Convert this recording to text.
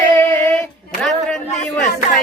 रात्रंदिवस.